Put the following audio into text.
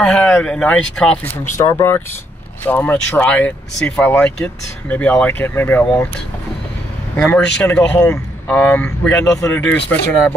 I had an iced coffee from Starbucks, so I'm gonna try it, see if I like it. Maybe I like it, maybe I won't. And then we're just gonna go home. We got nothing to do. Spencer and I are